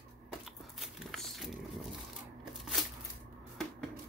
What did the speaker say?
Let's see.